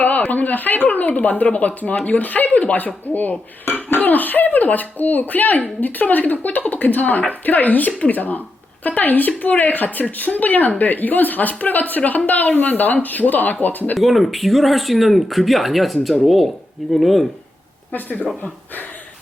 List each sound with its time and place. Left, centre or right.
0.0 s speech: left
13.9 s speech: centre
17.9 s speech: left